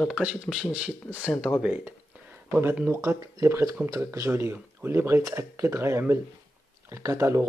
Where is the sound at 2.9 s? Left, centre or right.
Right.